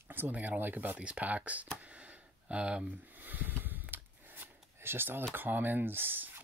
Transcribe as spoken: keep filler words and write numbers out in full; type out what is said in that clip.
That's one thing I don't like about these packs. Um, it's just all the commons.